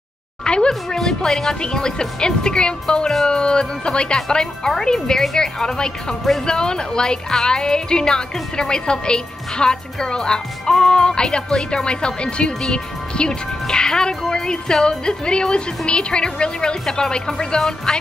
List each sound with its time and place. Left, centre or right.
0.4 s a woman's voice: centre
0.9 s speech: centre
1.5 s speech: centre